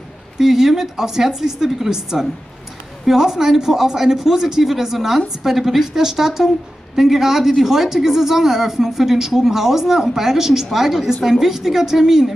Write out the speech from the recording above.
Die hiermit aufs Herzlichste begrüßt sind. Wir hoffen auf eine positive Resonanz bei der Berichterstattung, denn gerade die heutige Saisoneröffnung für den Schrobenhausener und bayerischen Spargel ist ein wichtiger Termin.